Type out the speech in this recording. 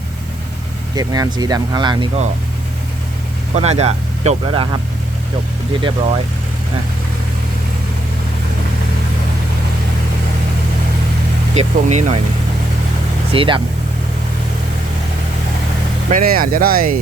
เก็บงานสีดำข้างล่างนี้ก็น่าจะจบแล้วนะครับ จบเป็นที่เรียบร้อยนะ เก็บพวกนี้หน่อย สีดำ ไม่ได้อาจจะได้